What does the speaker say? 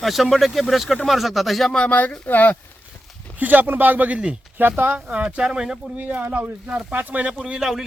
100% brush cutter मारू शकता. तशी ही जी आपण बाग बघितली, ही आता 4 महिन्यापूर्वी लावली, 4-5 महिन्यापूर्वी लावली.